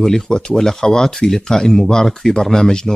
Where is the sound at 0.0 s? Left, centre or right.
Centre.